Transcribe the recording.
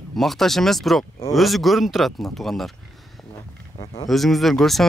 Макташ эмес, бирок өзү көрүнүп турат мына, туугандар. Өзүңүздөр көрсөңүз.